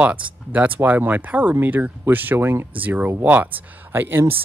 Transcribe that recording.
Watts. That's why my power meter was showing 0 watts. I